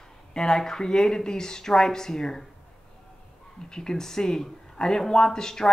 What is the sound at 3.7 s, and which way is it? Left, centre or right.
A man's voice, centre.